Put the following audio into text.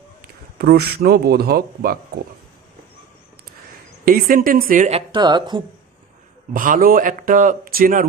প্রশ্নবোধক বাক্য। এই সেন্টেন্সের একটা খুব ভালো একটা চেনার।